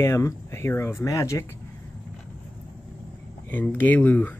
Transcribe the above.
A Hero of Magic. And Gelu,